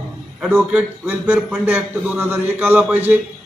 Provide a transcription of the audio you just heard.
Advocate welfare fund act 2001 आला पाहिजे.